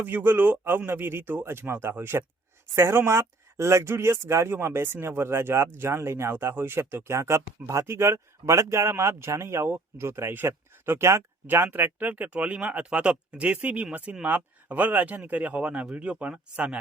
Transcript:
યુગલો અવનવી રીતો અજમાવતા હોય છે. શહેરોમાં લક્ઝુરિયસ ગાડીઓમાં બેસીને વરરાજા જાન લઈને આવતા હોય છે, તો ક્યાંક ભાતીગળ બળદગાડામાં જાનૈયાઓ જોતરાય છે, તો ક્યાંક જાન ટ્રેક્ટર કે ટ્રોલીમાં અથવા તો જેસીબી મશીનમાં વરરાજા નીકળ્યા હોવાના વિડીયો પણ સામે.